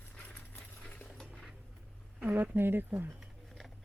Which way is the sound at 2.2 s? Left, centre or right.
Right.